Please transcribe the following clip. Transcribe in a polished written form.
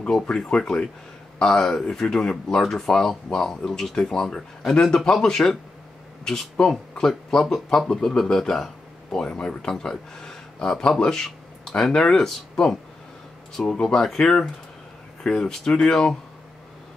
Go pretty quickly. If you're doing a larger file, well, it'll just take longer. And then to publish it, just boom, click pub, blah, blah, blah, blah, blah. Boy, am I ever tongue-tied. Publish, and there it is. Boom. So we'll go back here, Creative Studio.